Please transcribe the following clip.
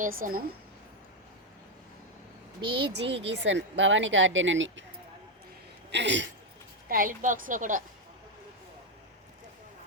వేసాను. బీజీ గీసాను భవానీ గార్డెన్ అని. టాయిలెట్ బాక్స్లో కూడా.